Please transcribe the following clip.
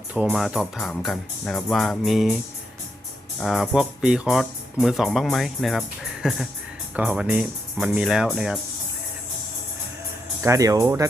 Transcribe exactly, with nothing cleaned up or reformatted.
โทรมาสอบถามกันนะครับว่ามี อ่าพวกปีคอร์สมือสองบ้างไหมนะครับ ก็วันนี้มันมีแล้วนะครับ ก็เดี๋ยวถ้า